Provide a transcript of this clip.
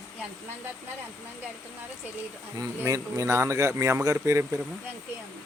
ఎంతమంది వస్తున్నారు, ఎంతమంది వెళ్తున్నారో తెలియదు. మీ నాన్నగారు, మీ అమ్మగారి పేరు ఏం పేరమ్మా? వెంకయ్యమ్మ.